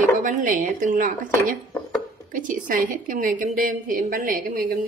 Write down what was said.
Có bán lẻ từng lọ các chị nhé. Các chị xài hết kem ngày kem đêm thì em bán lẻ kem ngày kem.